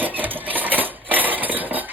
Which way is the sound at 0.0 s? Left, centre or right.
Right.